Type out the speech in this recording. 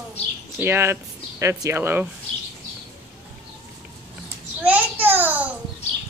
Yeah, it's yellow. Red.